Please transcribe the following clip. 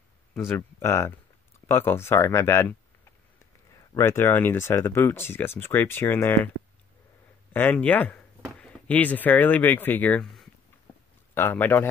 Those are buckles, sorry, my bad. Right there on either side of the boots. He's got some scrapes here and there. And yeah, he's a fairly big figure. I don't